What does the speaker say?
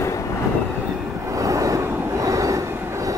(no speech)